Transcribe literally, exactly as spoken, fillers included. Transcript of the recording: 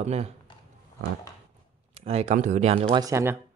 Bấm này. Đấy. Đây, cắm thử đèn cho các bác xem nhá.